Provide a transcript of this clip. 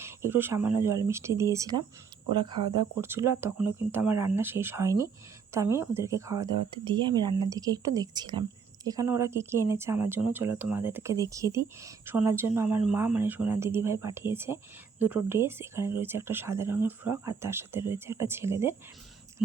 একটু সামান্য জল মিষ্টি দিয়েছিলাম, ওরা খাওয়া দাওয়া করছিলো। আর তখনও কিন্তু আমার রান্না শেষ হয়নি, তো আমি ওদেরকে খাওয়া দাওয়াতে দিয়ে আমি রান্নার দিকে একটু দেখছিলাম। এখানে ওরা কী কী এনেছে আমার জন্য, চলো তোমাদেরকে দেখিয়ে দিই। সোনার জন্য আমার মা মানে সোনার দিদিভাই পাঠিয়েছে দুটো ড্রেস। এখানে রয়েছে একটা সাদা রঙের ফ্রক আর তার সাথে রয়েছে একটা ছেলেদের।